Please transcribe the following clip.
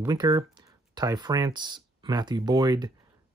Winker, Ty France, Matthew Boyd,